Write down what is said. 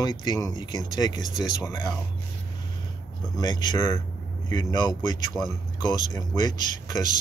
Only thing you can take is this one out, but make sure you know which one goes in which, because